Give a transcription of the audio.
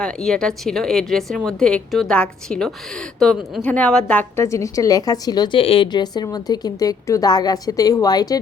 ইয়েটা ছিল, এই ড্রেসের মধ্যে একটু দাগ ছিল। তো এখানে আবার দাগটা জিনিসটা লেখা ছিল যে এই ড্রেসের মধ্যে কিন্তু একটু দাগ আছে। তো এই হোয়াইটের।